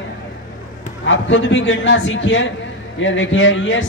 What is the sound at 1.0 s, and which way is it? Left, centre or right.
A woman's voice, left.